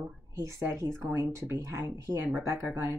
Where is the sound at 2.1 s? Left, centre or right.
Right.